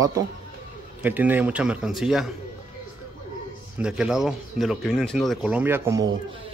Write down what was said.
Él tiene mucha mercancía de aquel lado, de lo que vienen siendo de Colombia, como